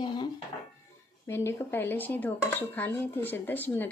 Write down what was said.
हैं। भिंडी को पहले से ही धोकर सुखा लिए थे। इसे 10 मिनट।